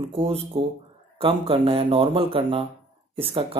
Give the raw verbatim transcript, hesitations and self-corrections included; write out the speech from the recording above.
Glucose को कम करना या नॉर्मल करना इसका।